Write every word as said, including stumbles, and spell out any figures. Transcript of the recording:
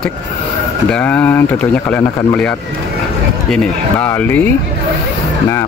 Dan tentunya kalian akan melihat ini Bali. Nah,